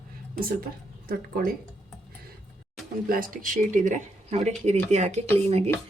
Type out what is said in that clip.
ಒಂದು ಸ್ವಲ್ಪ ತೊಟ್ಕೊಳ್ಳಿ. ಒಂದು ಪ್ಲಾಸ್ಟಿಕ್ ಶೀಟ್ ಇದ್ದರೆ ನೋಡಿ, ಈ ರೀತಿ ಹಾಕಿ ಕ್ಲೀನಾಗಿ.